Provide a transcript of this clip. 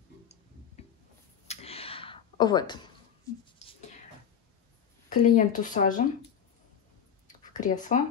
Вот. Клиент усажен в кресло.